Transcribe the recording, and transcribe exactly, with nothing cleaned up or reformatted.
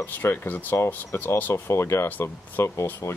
Up straight, because it's also it's also full of gas. The float bowl's full of